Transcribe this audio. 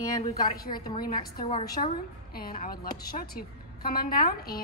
And we've got it here at the MarineMax Clearwater showroom, and I would love to show it to you. Come on down